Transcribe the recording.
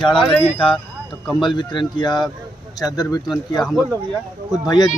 जाड़ा का दिन था तो कंबल वितरण किया, चादर वितरण किया। हम लोग खुद भैया।